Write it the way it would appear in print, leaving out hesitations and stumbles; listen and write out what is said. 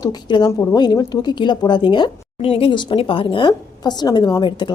தூக்கி கீழே தான் போடுவோம். இனிமேல் தூக்கி கீழே போடாதீங்க. இப்படி நீங்கள் யூஸ் பண்ணி பாருங்கள். ஃபஸ்ட்டு நம்ம இந்த மாவை எடுத்துக்கலாம்.